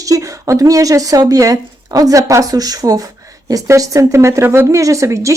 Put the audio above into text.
Odmierzę sobie od zapasu szwów, jest też centymetrowy, odmierzę sobie